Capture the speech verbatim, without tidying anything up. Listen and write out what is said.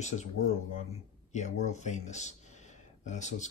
It says world on, yeah, world famous. Uh, so it's